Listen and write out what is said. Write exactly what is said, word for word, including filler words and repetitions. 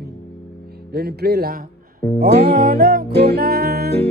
Let me play la. Oh no, kona.